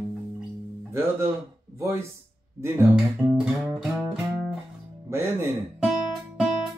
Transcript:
ווערט דער voice דינער. ביי יעדן איינעם.